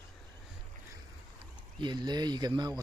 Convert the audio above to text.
50, 20.